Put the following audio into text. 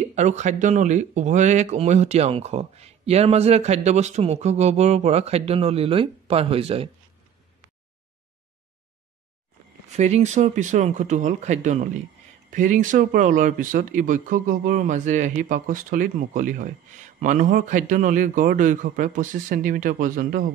আৰু খাদ্যনলী উভয়ৰে এক উমৈহতীয়া অংশ। ইয়াৰ মাজেৰে খাদ্যবস্তু মুখগহ্বৰৰ পৰা খাদ্যনলীলৈ পাৰ হৈ যায়। ফেৰিংছৰ পিছৰ অংশটো হ'ল খাদ্যনলী। ফেৰিংছৰ পৰা ওলোৱাৰ পিছত ই বক্ষগহ্বৰৰ মাজেৰে আহি পাকস্থলীত মুকলি হয়। মানুহৰ খাদ্যনলীৰ গড় দৈৰ্ঘ্য প্ৰায় 25 চেণ্টিমিটাৰ পৰ্যন্ত হ'ব।